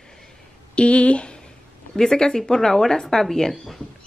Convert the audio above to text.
Y dice que así por ahora está bien.